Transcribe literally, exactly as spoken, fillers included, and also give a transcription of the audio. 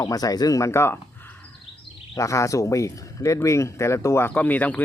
อกมาใส่ซึ่งมันก็ ราคาสูงไปอีก Red Wing แต่ละตัวก็มีทั้งพื้น